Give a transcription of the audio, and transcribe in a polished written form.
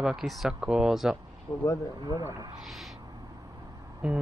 Chissà cosa. Guarda, guarda.